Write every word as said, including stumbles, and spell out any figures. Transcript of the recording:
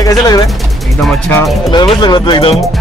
कैसे लग रहा है? एकदम अच्छा। नर्वस लग रहा तू एकदम।